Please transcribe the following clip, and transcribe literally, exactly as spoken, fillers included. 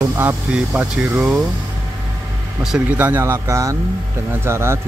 Tune up di Pajero. Mesin kita nyalakan dengan cara di